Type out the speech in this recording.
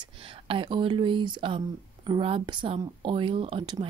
I always rub some oil onto my